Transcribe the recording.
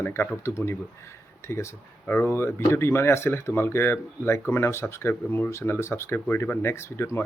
মানে কাট অফটো বনিবই, ঠিক আছে। আৰু ভিডিঅ'টো ইমানেই আছিলে। তোমালোকে লাইক, কমেণ্ট আৰু ছাবস্ক্ৰাইব, মোৰ চেনেলটো ছাবস্ক্ৰাইব কৰি দিবা। নেক্সট ভিডিঅ'ত মই।